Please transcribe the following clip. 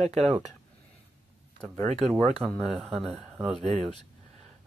Check it out. Some very good work on those videos.